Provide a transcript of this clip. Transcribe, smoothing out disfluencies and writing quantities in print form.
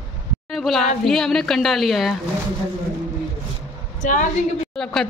मैंने बोला ये हमने कंडा लिया है। 4 दिन के।